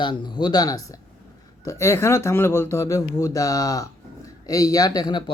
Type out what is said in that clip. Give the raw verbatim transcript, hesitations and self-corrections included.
হুদান আছে, তো এখানেও থামলে বলতে হবে হুদা। এই ইয়াটা এখানে।